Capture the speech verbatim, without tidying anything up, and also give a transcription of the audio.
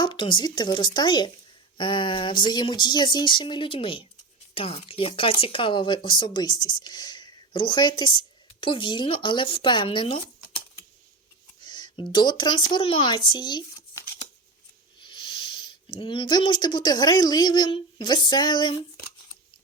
Раптом звідти виростає е, взаємодія з іншими людьми. Так, яка цікава ви особистість. Рухаєтесь повільно, але впевнено до трансформації. Ви можете бути грайливим, веселим.